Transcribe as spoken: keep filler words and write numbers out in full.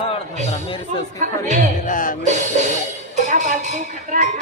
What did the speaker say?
मेरे से उसकी। तू खतरा।